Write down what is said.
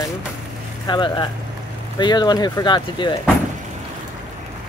How about that? But you're the one who forgot to do it.